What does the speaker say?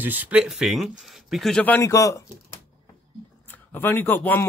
A split thing because I've only got one.